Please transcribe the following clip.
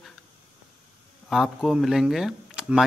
आपको मिलेंगे।